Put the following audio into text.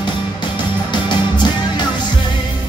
Till you sing.